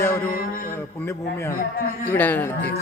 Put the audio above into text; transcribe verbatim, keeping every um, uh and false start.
ഒരു ഏഹ്, പുണ്യഭൂമിയാണ്. ഇവിടെ നടത്തിയത്.